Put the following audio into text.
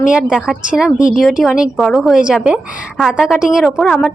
আমি আর দেখাচ্ছি না, ভিডিওটি অনেক বড় হয়ে যাবে। হাতা কাটিংয়ের ওপর আমার।